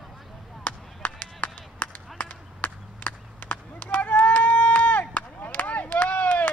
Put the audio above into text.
Good running!